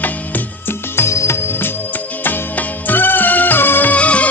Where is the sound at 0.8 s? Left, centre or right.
Left.